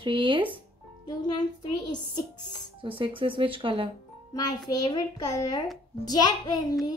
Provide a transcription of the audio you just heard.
3 is? 2 times 3 is 6. So 6 is which color? My favorite color definitely.